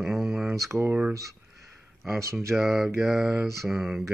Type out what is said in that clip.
Online scores. Awesome job, guys.